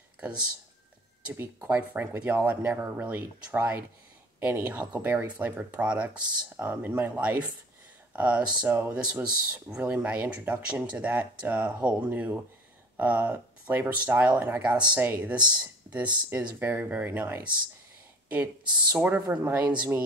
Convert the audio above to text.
Because, to be quite frank with y'all, I've never really tried any huckleberry flavored products in my life. So this was really my introduction to that whole new flavor style, and I gotta say, this is very, very nice. It sort of reminds me